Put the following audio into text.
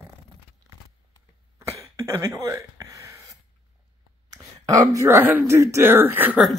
Anyway, I'm trying to do tarot card.